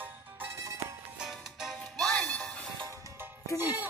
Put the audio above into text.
1, 2.